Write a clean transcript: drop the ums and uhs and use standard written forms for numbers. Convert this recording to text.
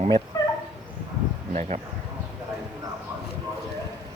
เม็ด นะครับ